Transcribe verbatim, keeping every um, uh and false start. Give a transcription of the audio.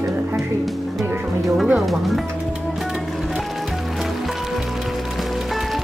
觉得它是那个什么游乐王。